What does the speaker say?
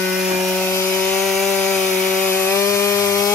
(no speech)